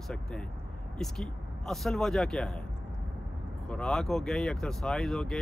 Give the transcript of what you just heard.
सकते हैं। इसकी असल वजह क्या है? खुराक हो गई, एक्सरसाइज हो गई।